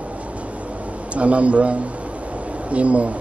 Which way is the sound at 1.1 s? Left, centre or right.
Right.